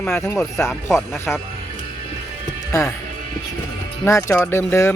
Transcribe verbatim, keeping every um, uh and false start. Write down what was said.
มาทั้งหมด สาม พอร์ตนะครับ อ่ะ หน้าจอเดิมๆ